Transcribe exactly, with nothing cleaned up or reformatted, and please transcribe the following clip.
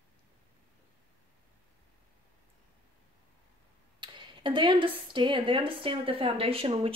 And they understand, they understand that the foundation on which